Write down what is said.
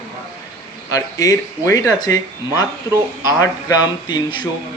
আর এর ওয়েট আছে মাত্র 8 গ্রাম 300।